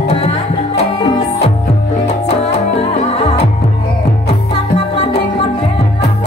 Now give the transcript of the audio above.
Manis.